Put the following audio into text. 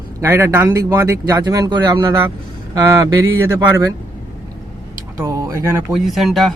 গাড়িটা ডান দিক বাঁ দিক জাজমেন্ট করে আপনারা বেরিয়ে যেতে পারবেন। তো এখানে পজিশনটা।